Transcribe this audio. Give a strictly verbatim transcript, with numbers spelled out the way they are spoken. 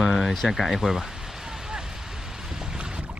嗯，先赶一会儿吧。